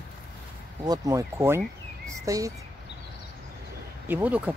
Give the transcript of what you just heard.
Вот мой конь стоит. И буду копать.